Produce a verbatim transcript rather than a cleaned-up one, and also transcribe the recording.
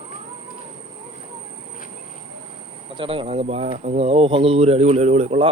ചേട്ടൻ കാണാം അങ്ങ് ബാ- അങ്ങ് ഓ അങ്ങ് ദൂരെ അടിപൊളി അടിപൊളി കൊള്ളാം.